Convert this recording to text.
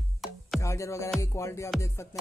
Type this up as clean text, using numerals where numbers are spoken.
Charger वगैरह की quality आप देख सकते हैं।